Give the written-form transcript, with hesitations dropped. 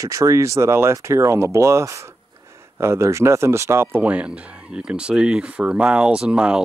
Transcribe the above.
The trees that I left here on the bluff, there's nothing to stop the wind. You can see for miles and miles.